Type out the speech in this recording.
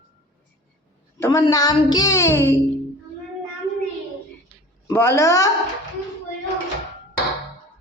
তোমার নাম কি? আমার নাম নেই। বলো। বলো।